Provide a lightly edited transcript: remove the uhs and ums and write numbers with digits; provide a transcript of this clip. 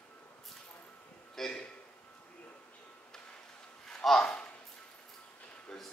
Take it. Off. Good.